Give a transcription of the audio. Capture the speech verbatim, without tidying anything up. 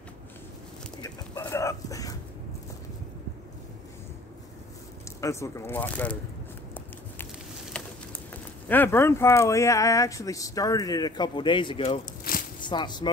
Get the butt up. That's looking a lot better. Yeah, burn pile, yeah, I actually started it a couple days ago. It's not smoking.